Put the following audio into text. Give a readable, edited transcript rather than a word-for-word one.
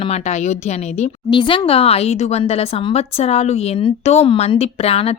అనమాట అయోధ్య అనేది. నిజంగా 500 సంవత్సరాలు ఎంతో మంది ప్రాణ